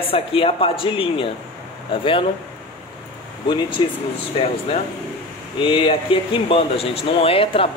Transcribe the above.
Essa aqui é a pá de linha, tá vendo? Bonitíssimos os ferros, né? E aqui é quimbanda, gente, não é trabalho.